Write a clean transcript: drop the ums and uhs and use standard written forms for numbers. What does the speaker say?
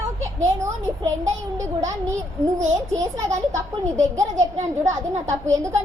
నేను నీ ఫ్రెండ్ అయి ఉండి కూడా నువ్వేం చేసినా కానీ తప్పు నీ దగ్గర చెప్పినాను చూడు, అది నా తప్పు. ఎందుకంటే.